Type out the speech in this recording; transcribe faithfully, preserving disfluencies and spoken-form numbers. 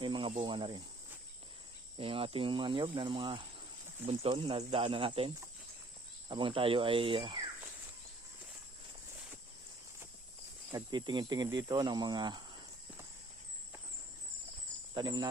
May mga bunga na rin. Yung ating mga niyog na mga bunton na daanan natin habang tayo ay uh, nagtitingin-tingin dito ng mga tanim natin.